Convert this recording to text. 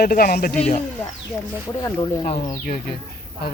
ആയിട്ട് കാണാൻ പറ്റിയില്ല. ഇല്ല, ജനലിൽ കൂടി കണ്ടോളൂ. ആ, ഓക്കെ ഓക്കെ.